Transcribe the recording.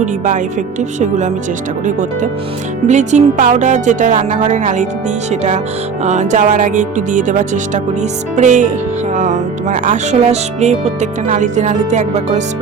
বা এফেক্টিভ, সেগুলো আমি চেষ্টা করি করতে। ব্লিচিং পাউডার যেটা রান্নাঘরে নালিতে দিই সেটা যাওয়ার আগে একটু দিয়ে দেওয়ার চেষ্টা করি। স্প্রে, তোমার আরশোলা স্প্রে প্রত্যেকটা নালিতে নালিতে একবার করে।